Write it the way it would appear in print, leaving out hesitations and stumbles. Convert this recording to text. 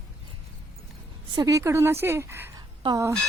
सगळीकडून असे.